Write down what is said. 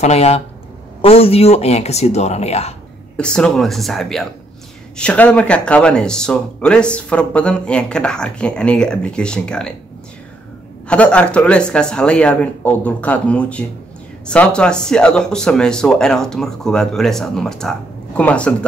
Dhufanayaa audio ayaan kasii dooranayaa. Isna wanaagsan saaxiibayaal, shaqada markaa qabanayso culeys fara badan ayaan ka dhex arkay aniga applicationkani. Haddaad aragto culeyskaas, hala yaabin oo dulqaad muuji, sababtoo ah si aad wax u sameyso waa inaad horta marka koowaad culeys aad nu martaa. Ku mahadsanta.